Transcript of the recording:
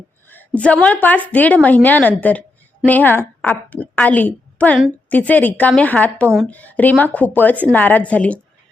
जवळपास 1.5 महिन्यानंतर नेहा आली, पण तिचे रिकामे हात पाहून रीमा खूपच नाराज झाली.